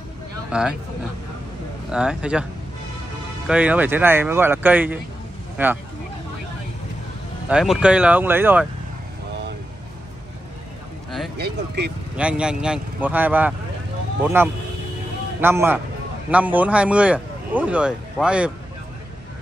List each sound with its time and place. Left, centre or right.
0.5 s speech: centre
1.9 s speech: centre
3.4 s a man's voice: centre
7.4 s speech: centre
11.3 s speech: right
12.2 s a man's voice: centre